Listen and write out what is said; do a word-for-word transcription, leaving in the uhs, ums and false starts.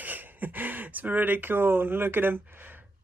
It's really cool. Look at him.